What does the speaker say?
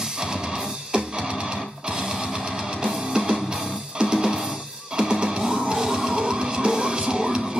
(no speech)